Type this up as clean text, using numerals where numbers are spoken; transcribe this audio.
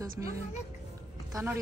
Miren. Están ahorita.